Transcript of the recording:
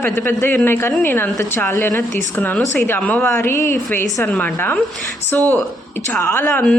పెద్ద పెద్దవి ఉన్నాయి కానీ నేను అంత చాలే అనేది తీసుకున్నాను. సో ఇది అమ్మవారి ఫేస్ అనమాట. సో చాలా.